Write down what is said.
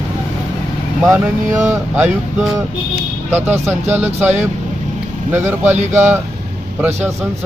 माननीय आयुक्त तथा संचालक साहेब, नगरपालिका प्रशासन.